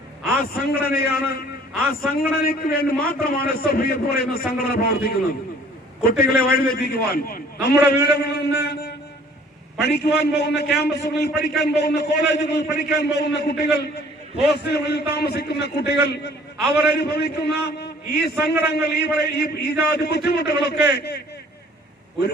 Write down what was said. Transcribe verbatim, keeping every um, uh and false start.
ആ സംഘടനയാണ്. ആ സംഘടനയ്ക്ക് വേണ്ടി മാത്രമാണ് S F I എന്ന് പറയുന്ന സംഘടന പ്രവർത്തിക്കുന്നത്. കുട്ടികളെ വഴിതെറ്റിക്കുവാൻ, നമ്മുടെ വീടുകളിൽ നിന്ന് പഠിക്കുവാൻ പോകുന്ന, ക്യാമ്പസുകളിൽ പഠിക്കാൻ പോകുന്ന, കോളേജുകളിൽ പഠിക്കാൻ പോകുന്ന കുട്ടികൾ, ഹോസ്റ്റലുകളിൽ താമസിക്കുന്ന കുട്ടികൾ, അവർ അനുഭവിക്കുന്ന ഈ സങ്കടങ്ങൾ, ഈ പറ- ഈ ഈ ജാതി ബുദ്ധിമുട്ടുകളൊക്കെ. ഒരു